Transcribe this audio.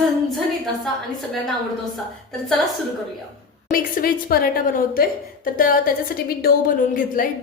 झणझणीत असा आणि सगळ्यांना आवडतो असा. तर चला सुरू करूया. मिक्स व्हेज पराठा बनवतोय, तर त्याच्यासाठी मी डो बनवून घेतलाय.